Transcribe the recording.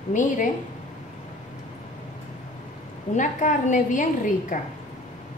Mire, una carne bien rica.